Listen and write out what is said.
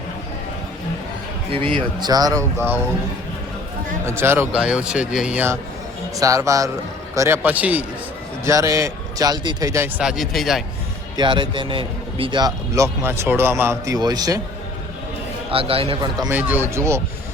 એવી હજારો ગાયો છે જે અહીંયા સારવાર કર્યા પછી જ્યારે ચાલતી થઈ જાય, સાજી થઈ જાય, ત્યારે તેને બીજા બ્લોકમાં છોડવામાં આવતી હોય છે. આ ગાયને પણ તમે જો જુઓ.